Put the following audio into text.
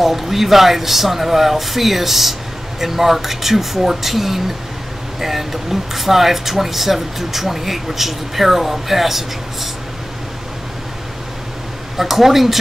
Levi the son of Alpheus in Mark 2:14 and Luke 5:27 through 28, which is the parallel passages. According to